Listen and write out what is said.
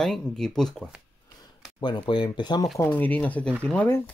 Guipúzcoa. Bueno, pues empezamos con Irina 79.